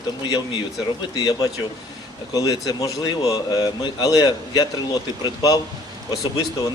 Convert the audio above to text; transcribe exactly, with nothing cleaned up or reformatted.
Тому я вмію це робити. Я бачу, коли це можливо. Е, Ми, але я три лоти придбав особисто. Вони.